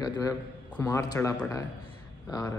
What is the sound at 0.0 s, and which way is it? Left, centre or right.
A man's voice, centre.